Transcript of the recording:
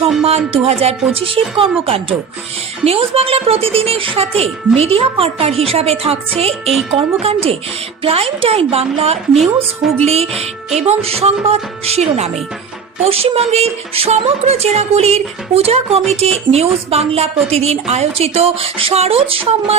সম্মান 2025-এর কর্মকাণ্ড। নিউজ বাংলা প্রতিদিনের সাথে মিডিয়া পার্টনার হিসাবে থাকছে এই কর্মকাণ্ডে prime time Bangla, news Hooghly এবং সংবাদ শিরোনামে। পশ্চিমবঙ্গের সমগ্র জেলাগুলির পূজা কমিটি নিউজ বাংলা প্রতিদিন আয়োজিত শারদ সম্মান।